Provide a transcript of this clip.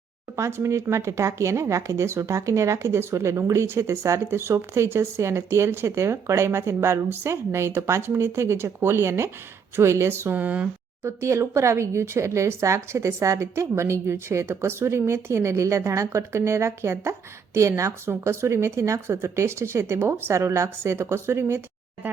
5 minute માટે ઢાંકી અને રાખી દેશું. ઢાંકીને રાખી દેશું એટલે ડુંગળી છે તે સારી રીતે સોફ્ટ થઈ જશે અને તેલ છે તે કડાઈમાંથી બહાર ઉડશે નહીં. તો 5 મિનિટ થઈ ગઈ છે, ખોલી અને જોઈ લેશું. તો તેલ ઉપર આવી ગયું છે એટલે શાક છે તે સારી રીતે બની ગયું છે. તો કસૂરી મેથી અને લીલા ધાણા કટ કરીને રાખ્યા હતા તે નાખશું. કસૂરી મેથી નાખશો તો ટેસ્ટ છે તે બહુ સારો લાગશે. તો કસૂરી મેથી.